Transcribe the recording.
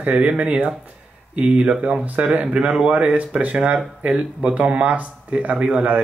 De bienvenida, y lo que vamos a hacer en primer lugar es presionar el botón más de arriba a la